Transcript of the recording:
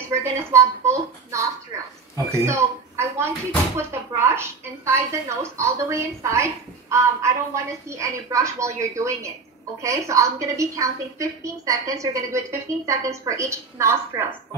We're gonna swab both nostrils. Okay. So I want you to put the brush inside the nose, all the way inside. I don't want to see any brush while you're doing it. Okay, so I'm gonna be counting 15 seconds. You're gonna do it 15 seconds for each nostrils.